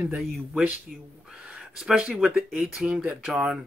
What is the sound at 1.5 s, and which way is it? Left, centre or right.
Speech, centre.